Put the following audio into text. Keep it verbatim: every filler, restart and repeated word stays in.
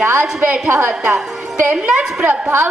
રાજ બેઠા હતા. તેમના જ પ્રભાવ.